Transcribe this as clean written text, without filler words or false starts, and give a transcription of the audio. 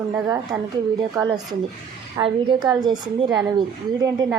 ఉండగా తనకి video call వస్తుంది. ఆ వీడియో కాల్ చేసింది రణవీర్. వీడేంటి నా